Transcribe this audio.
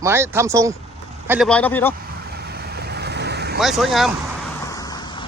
ไม้ทำทรงให้เรียบร้อยนะพี่เนาะ ไม้สวยงาม